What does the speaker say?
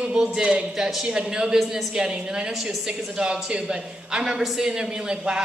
Dig that she had no business getting, and I know she was sick as a dog too, but I remember sitting there being like, wow.